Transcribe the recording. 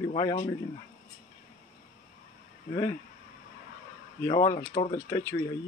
Vaya, miren. Y ya va al altar del techo y ahí.